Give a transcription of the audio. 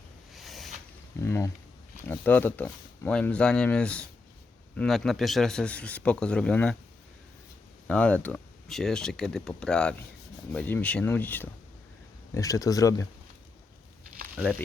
No, a to. Moim zdaniem jest, no jak na pierwszy raz jest spoko zrobione. Ale to się jeszcze kiedy poprawi. Jak będzie mi się nudzić, to jeszcze to zrobię. Lepiej.